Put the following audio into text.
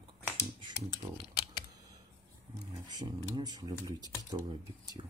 Еще не пробовал. Я вообще не очень люблю эти китовые объективы.